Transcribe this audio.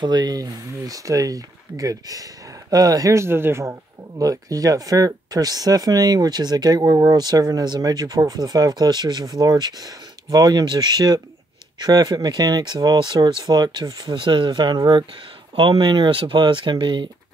Hopefully you stay good. Here's the different look. You got Persephone, which is a gateway world serving as a major port for the five clusters with large volumes of ship traffic. Mechanics of all sorts flock to find work. All manner of supplies can be